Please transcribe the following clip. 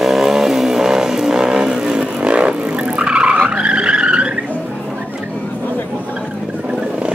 (no speech)